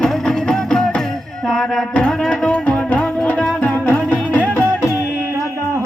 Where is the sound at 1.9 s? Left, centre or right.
Centre.